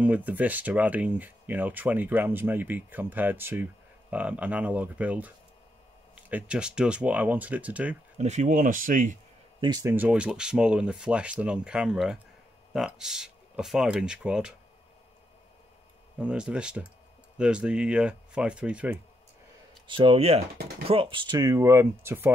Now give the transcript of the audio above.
With the Vista adding, you know, 20 grams maybe compared to an analog build, it just does what I wanted it to do. And if you want to see, these things always look smaller in the flesh than on camera. That's a 5-inch quad, and there's the Vista. There's the 533. So yeah, props to.